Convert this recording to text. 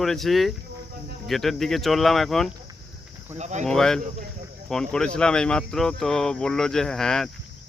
করেছি, গেটের দিকে চললাম এখন। মোবাইল ফোন করেছিলাম এইমাত্র, তো বললো যে হ্যাঁ।